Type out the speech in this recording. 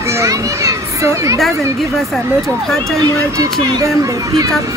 Growing. So it doesn't give us a lot of hard time while teaching them. They pick up.